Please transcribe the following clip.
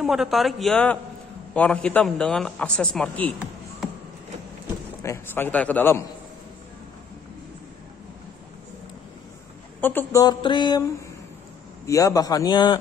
Mode tarik dia warna hitam dengan akses marquee. Nih, sekarang kita ke dalam. Untuk door trim dia bahannya